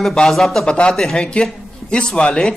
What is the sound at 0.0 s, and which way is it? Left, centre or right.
A man's voice, centre.